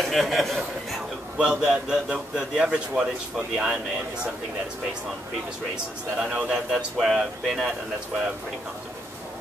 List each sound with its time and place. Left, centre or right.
0.0 s a man's voice: centre
6.1 s a man's voice: centre